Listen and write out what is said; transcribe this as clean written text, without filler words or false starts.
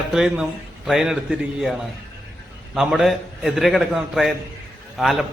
ചേർത്തലയിൽ നിന്നും ട്രെയിൻ എടുത്തിരിക്കുകയാണ്. നമ്മുടെ എതിരെ കിടക്കുന്ന ട്രെയിൻ.